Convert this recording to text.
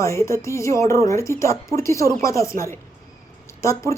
आहे, तर ती जी ऑर्डर होणार आहे ती तात्पुरती स्वरूपात असणार आहे. तात्पुरती.